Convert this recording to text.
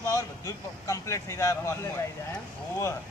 Power બધું complete થઈ જાય ફોનમાં. આવી જાય એમ? હોવે.